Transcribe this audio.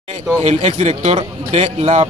El exdirector de la